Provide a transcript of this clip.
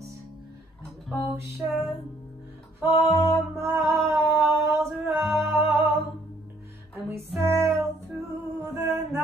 An ocean for miles around, and we sail through the